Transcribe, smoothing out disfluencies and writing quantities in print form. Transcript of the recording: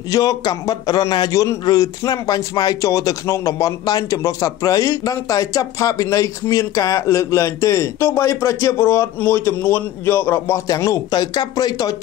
យកកាំបិតរណាយន្តឬថ្នាំបាញ់ស្មៅចូលទៅក្នុងតំបន់ដែនជម្រកសត្វព្រៃដឹងតែចាប់ផាកពិន័យគ្មានការលើកលែងទេទោះបីប្រជាពលរដ្ឋមួយចំនួនយករបស់ទាំងនោះទៅកាប់ព្រៃតូច។